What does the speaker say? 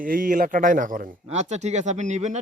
এই এলাকাটাই না করেন। আচ্ছা ঠিক আছে, আপনি নিবেন না।